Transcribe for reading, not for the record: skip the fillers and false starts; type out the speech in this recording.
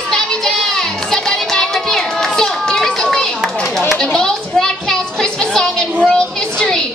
Navidad, Somebody by Rabir. So here's the thing. The most broadcast Christmas song in world history.